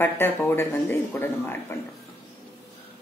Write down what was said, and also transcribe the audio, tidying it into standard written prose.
பட்டை பவுடர் வந்து இது கூட நம்ம ஆட் பண்ணுறோம்.